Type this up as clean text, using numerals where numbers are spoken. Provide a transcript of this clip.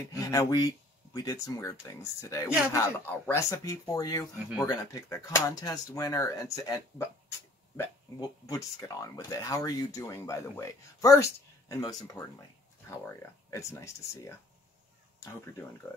And we did some weird things today. We have a recipe for you. We're going to pick the contest winner, but we'll just get on with it. How are you doing, by the way? First, and most importantly, how are you? It's nice to see you. I hope you're doing good.